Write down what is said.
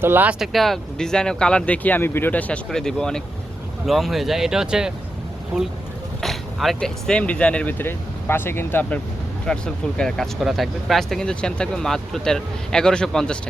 তো লাস্ট একটা ডিজাইন ও কালার দেখিয়ে আমি ভিডিওটা শেষ করে দিব, অনেক লং হয়ে যায়। এটা হচ্ছে ফুল আরেকটা সেম ডিজাইনের ভিতরে, পাশে কিন্তু আপনার টার্সেল ফুল কাজ করা থাকবে। প্রাইসটা কিন্তু সেম থাকবে মাত্র 1150 টাকা।